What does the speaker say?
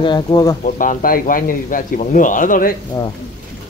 Cua cơ. Một bàn tay của anh thì chỉ bằng nửa thôi đấy. À.